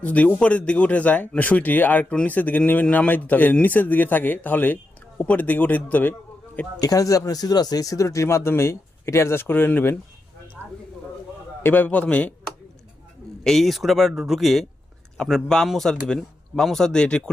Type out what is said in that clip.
যদি উপরের দিকে উঠে যায় সুইটি আর একটু নিচের দিকে নামাই দিতে হবে, নিচের দিকে থাকে তাহলে উপরের দিকে উঠে দিতে হবে। এখানে যে আপনার ছিদ্র আছে, এই ছিদ্রটির মাধ্যমে এটি অ্যাডজাস্ট করে নেবেন। এভাবে প্রথমে এই স্ক্রুড্রাইভার ঢুকিয়ে আপনার বাম মোচার দিবেন, বাম মোচার দিয়ে এটি খুলে।